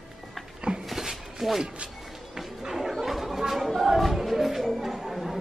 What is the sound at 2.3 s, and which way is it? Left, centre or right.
Music, centre.